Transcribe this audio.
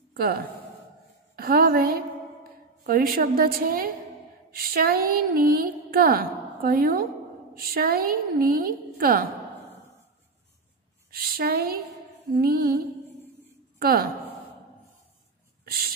હવે કયું શબ્દ છે? સૈનિક. કયું? સૈનિક. સૈનિક.